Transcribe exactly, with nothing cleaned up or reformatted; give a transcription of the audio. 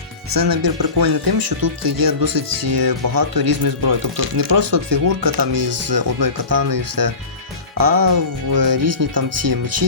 Це набір прикольний тим, що тут є досить багато різної зброї. Тобто не просто от фігурка там із одною катаною і все, а в різні там ці мечі.